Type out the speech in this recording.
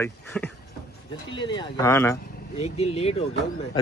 Jersey लेने आ गया? हाँ ना, एक दिन लेट हो गया हूँ मैं।